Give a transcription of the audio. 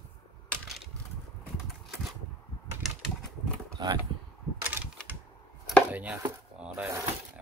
Đấy. Đây nha, có đây này.